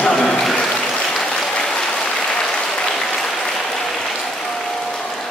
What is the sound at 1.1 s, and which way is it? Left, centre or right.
Applause, centre.